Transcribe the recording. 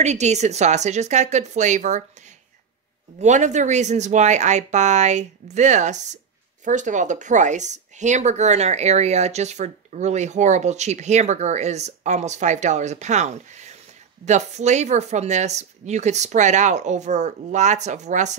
Pretty decent sausage. It's got good flavor. One of the reasons why I buy this, first of all, the price. Hamburger in our area, just for really horrible cheap hamburger, is almost $5 a pound. The flavor from this, you could spread out over lots of recipes.